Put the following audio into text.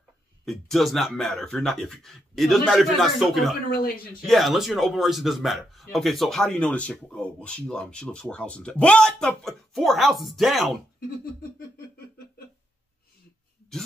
It does not matter if you're not, it doesn't matter if you're not soaking up. Open relationship. Yeah, unless you're in an open relationship, it doesn't matter. Yeah. Okay, so how do you know this chick? Oh, well, she lives 4 houses down. What the 4 houses down? Just